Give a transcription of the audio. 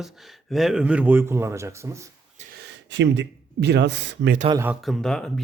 Ve ömür boyu kullanacaksınız. Şimdi biraz metal hakkında.